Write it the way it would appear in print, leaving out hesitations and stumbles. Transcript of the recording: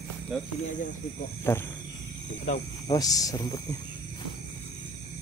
Lewat sini aja Mas Riko. Ntar. Awas rumputnya.